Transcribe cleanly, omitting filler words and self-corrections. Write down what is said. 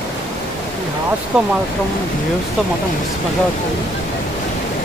ఈ హార్స్తో మాత్రం, వేవ్స్తో మాత్రం మస్తు మజా వస్తుంది.